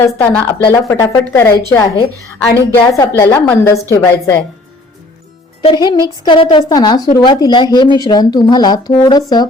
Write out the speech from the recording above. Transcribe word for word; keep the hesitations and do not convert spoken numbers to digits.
असताना आपल्याला फटाफट करायचे आहे आणि गॅस आपल्याला मंदच ठेवायचा आहे. तर हे मिक्स करत असताना सुरुवातीला हे मिश्रण तुम्हाला थोडंसं.